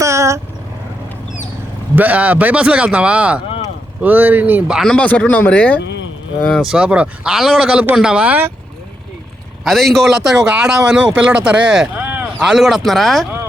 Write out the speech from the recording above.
బైపాస్లోకి వెళ్తున్నావా? ఓరి నీ అన్నం బాక్స్ కట్టుకున్నావు మరి. సూపర్. వాళ్ళని కూడా కలుపుకుంటున్నావా? అదే ఇంకో వాళ్ళు వస్తారు, ఒక ఆడామని ఒక పిల్లడు వస్తారే, వాళ్ళు కూడా వస్తున్నారా?